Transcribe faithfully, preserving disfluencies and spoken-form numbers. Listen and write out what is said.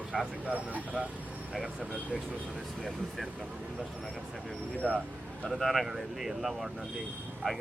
ಶಾಸಕರಾದ ನಂತರ ನಗರಸಭೆ ಅಧ್ಯಕ್ಷರು, ಸದಸ್ಯರು ಎಲ್ಲರೂ ಸೇರಿಕೊಂಡು ಒಂದಷ್ಟು ನಗರಸಭೆ ವಿವಿಧ ಅನುದಾನಗಳಲ್ಲಿ ಎಲ್ಲ ವಾರ್ಡ್ನಲ್ಲಿ.